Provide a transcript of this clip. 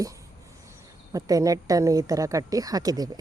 ಮತ್ತು ನೆಟ್ಟನ್ನು ಈ ಥರ ಕಟ್ಟಿ ಹಾಕಿದ್ದೇವೆ.